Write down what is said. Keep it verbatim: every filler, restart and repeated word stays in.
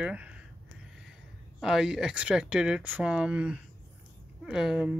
I extracted it from um,